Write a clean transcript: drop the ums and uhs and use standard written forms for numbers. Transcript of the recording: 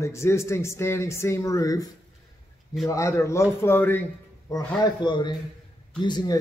Existing standing seam roof, you know, either low floating or high floating, using a